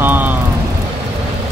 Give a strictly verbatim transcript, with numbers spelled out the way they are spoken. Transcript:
हाँ।